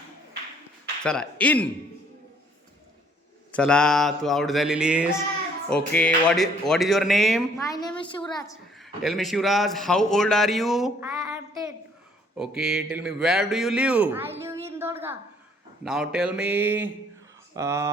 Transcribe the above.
चला, इन. चला, तू out झालेली आहेस. Okay, what is your name? My name is Shivraj. Tell me, Shivraj, how old are you? I am 10. Okay, tell me, where do you live? I live in Dodgaon. Now tell me.